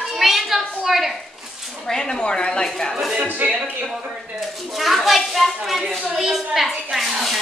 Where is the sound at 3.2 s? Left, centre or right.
Right.